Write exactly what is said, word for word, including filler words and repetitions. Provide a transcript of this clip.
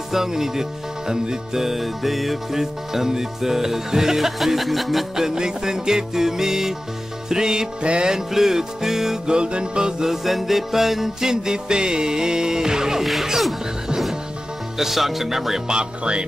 Song and he did. On the third day of Christmas, on the third day of Christmas, Mister Nixon gave to me three pan flutes, two golden buzzers, and a punch in the face. This song's in memory of Bob Crane.